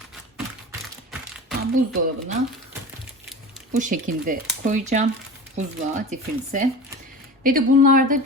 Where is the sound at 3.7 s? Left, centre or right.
Right.